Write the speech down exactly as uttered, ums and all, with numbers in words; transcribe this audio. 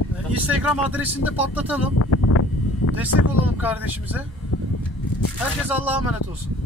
Instagram adresini de patlatalım. Destek olalım kardeşimize. Herkes Allah'a emanet olsun.